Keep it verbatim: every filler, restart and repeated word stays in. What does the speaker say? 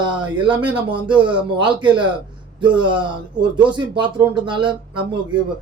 எல்லாமே நம்ம வந்து நம்ம வாழ்க்கையில் ஜோ ஒரு ஜோசியம் பார்த்துறோன்றதுனால நமக்கு.